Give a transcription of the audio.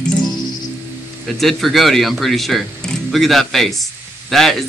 It did for Goaty, I'm pretty sure. Look at that face. That is